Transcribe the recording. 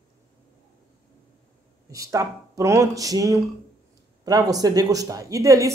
Está prontinho para você degustar. E delícia.